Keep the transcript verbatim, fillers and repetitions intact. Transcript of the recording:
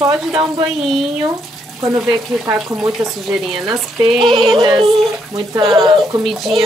Pode dar um banhinho quando vê que tá com muita sujeirinha nas penas, muita comidinha.